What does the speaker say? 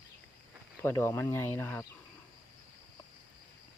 เพราะดอกมันใหญ่นะครับ